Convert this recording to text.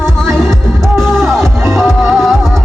อยก็พอ